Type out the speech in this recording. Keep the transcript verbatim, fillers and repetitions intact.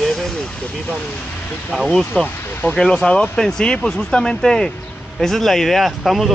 Lleven y que vivan A gusto. O que los adopten, sí, pues justamente esa es la idea. Estamos.